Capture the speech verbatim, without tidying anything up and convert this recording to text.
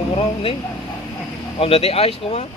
Muraw ni. Om dati ice ko ma.